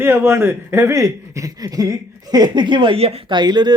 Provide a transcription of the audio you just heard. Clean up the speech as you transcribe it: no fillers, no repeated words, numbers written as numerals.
ആവാണ്. AB, എനിക്ക് വയ്യ. കയ്യിലൊരു.